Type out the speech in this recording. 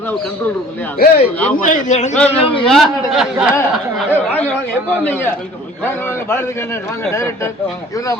Control இருக்கும் இல்லையா? ஏய், என்ன இது? எனக்கு தெரியாம ஏன் நடக்குது? ஏய், வாங்க வாங்க, எப்போ வந்தீங்க? வாங்க வாங்க, பாரதி கண்ணன் வாங்க, டைரக்டர் இவர்தான்.